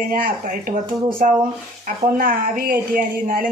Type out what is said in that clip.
കഴിഞ്ഞാൽ 8-10 ദിവസമാവും. അപ്പോൾ ഒന്ന് ആവി കയറ്റിയാൽ മതി. എന്നാലും.